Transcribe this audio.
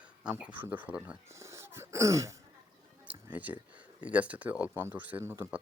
আম খুব সুন্দর ফলন হয়। এই যে এই গাছটাতে অল্প আম ধরছে, নতুন পাতা।